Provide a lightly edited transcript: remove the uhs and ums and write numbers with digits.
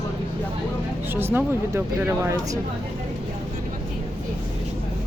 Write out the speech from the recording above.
Що, знову відео переривається?